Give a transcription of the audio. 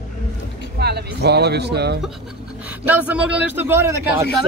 Hvala Višnja. Hvala Višnja. Da li sam mogla nešto gore da kažem danas?